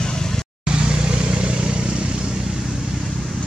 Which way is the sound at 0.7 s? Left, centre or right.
Right.